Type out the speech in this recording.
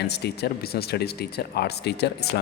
Science teacher, business studies teacher, arts teacher, Islamic.